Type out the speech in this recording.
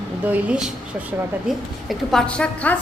দই ইলিশ সর্ষে বাটা দিয়ে একটু পাট শাক খাস।